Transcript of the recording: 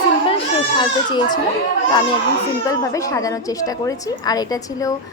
Simple সে সাজতে চেয়েছিল, তো আমি একদম সিম্পলভাবে সাজানোর চেষ্টা করেছি। আর এটা ছিল।